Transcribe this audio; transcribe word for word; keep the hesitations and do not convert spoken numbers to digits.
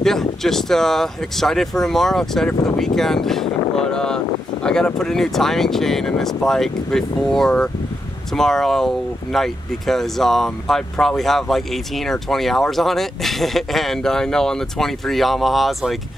Yeah, just uh, excited for tomorrow, excited for the weekend, but uh, I gotta put a new timing chain in this bike before tomorrow night because um, I probably have like eighteen or twenty hours on it, and I know on the twenty-three Yamahas, like